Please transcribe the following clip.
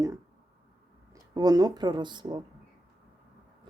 Воно проросло.